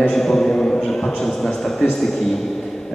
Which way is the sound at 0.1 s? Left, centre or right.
Centre.